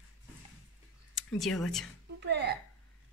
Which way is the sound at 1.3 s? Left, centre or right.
Centre.